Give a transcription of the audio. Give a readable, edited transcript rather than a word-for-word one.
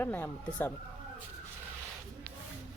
Na ya Mutesa.